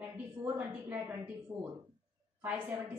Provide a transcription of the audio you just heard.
24 multiply 24, 570।